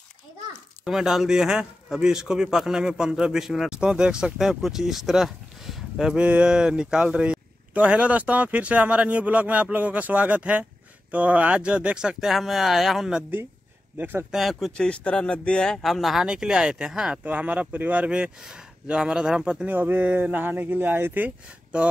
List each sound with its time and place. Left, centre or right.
0.8 s a man's voice: centre
13.9 s speech: right
14.3 s speech: centre
14.8 s speech: centre
17.2 s a man's voice: right
19.7 s speech: right
21.7 s a man's voice: centre